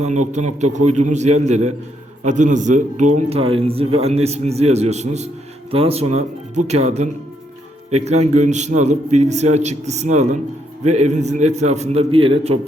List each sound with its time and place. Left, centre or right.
0.0 s a man's voice: right